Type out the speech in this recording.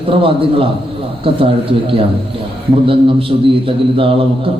എത്ര വാദ്യങ്ങളാ ഒക്കെ താഴ്ത്തി വെക്കാം. മൃദംഗം, ശ്രുതി, തകിൽതാളം ഒക്കെ.